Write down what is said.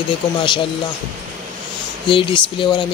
देखो माशाल्लाह, ये डिस्प्ले वाला।